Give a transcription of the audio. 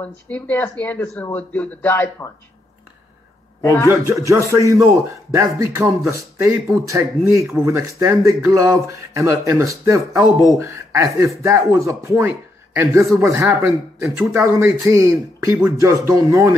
Steve Nasty Anderson would do the dive punch. Well, just so you know, that's become the staple technique with an extended glove and a stiff elbow, as if that was a point. And this is what happened in 2018. People just don't know.